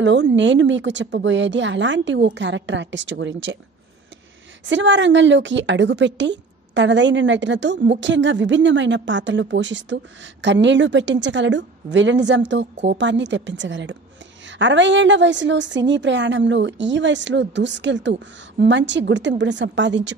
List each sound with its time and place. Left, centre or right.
0.0 s a woman's voice: right
4.6 s a woman's voice: right